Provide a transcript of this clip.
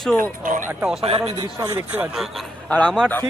একটা অসাধারণ দৃশ্য আমি দেখতে পাচ্ছি। আর আমার ঠিক